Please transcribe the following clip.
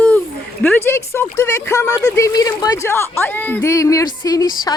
Böcek soktu ve kanadı Demir'in bacağı. Ay Demir seni.